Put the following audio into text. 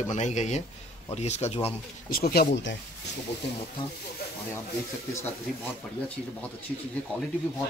बनाई गई है। और ये इसका जो हम इसको क्या बोलते हैं, इसको बोलते हैं मुत्था। और ये आप देख सकते हैं इसका ग्रिप बहुत बढ़िया चीज़ है, बहुत अच्छी चीज़ है, क्वालिटी भी बहुत।